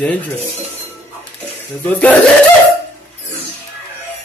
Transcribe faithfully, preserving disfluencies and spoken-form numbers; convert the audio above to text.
Dangerous. This one's kinda dangerous!